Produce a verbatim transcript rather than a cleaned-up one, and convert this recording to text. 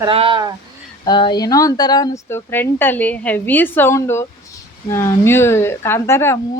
ಒಂಥರ ಏನೋ ಒಂಥರ ಅನ್ನಿಸ್ತು. ಫ್ರಂಟಲ್ಲಿ heavy sound mu Kantara.